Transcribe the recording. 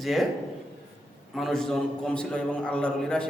যে মানুষজন কম ছিল এবং আল্লাহর ওলিরা।